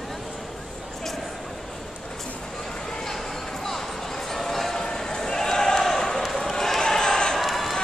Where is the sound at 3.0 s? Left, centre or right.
Centre.